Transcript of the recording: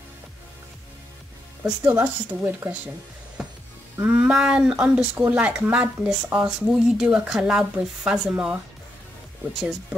But still, that's just a weird question. Man underscore like madness asks, will you do a collab with Fazima? Which is